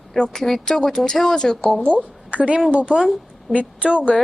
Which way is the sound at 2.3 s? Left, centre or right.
Right.